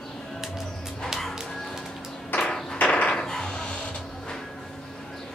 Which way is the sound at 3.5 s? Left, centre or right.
Left.